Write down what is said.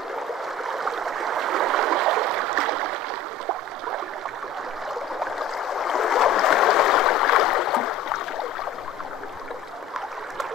(no speech)